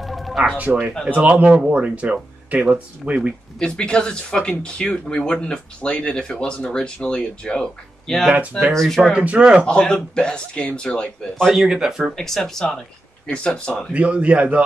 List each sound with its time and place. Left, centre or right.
0.0 s music: centre
1.1 s a man's voice: right
3.5 s speech: centre
8.3 s a man's voice: right
8.7 s speech: centre
9.1 s a man's voice: right
9.7 s speech: centre
11.5 s speech: centre
12.2 s speech: centre
13.3 s speech: left
13.9 s a man's voice: right